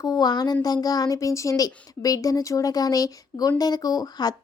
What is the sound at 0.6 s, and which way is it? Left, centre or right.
Speech, left.